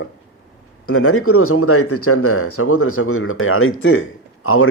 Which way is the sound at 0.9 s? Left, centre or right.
Left.